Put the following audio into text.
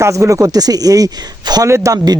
কাজগুলো করতেছি এই ফলের দাম বৃদ্ধি।